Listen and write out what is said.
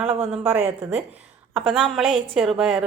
അളവൊന്നും പറയാത്തത്. അപ്പം നമ്മളെ ചെറുപയർ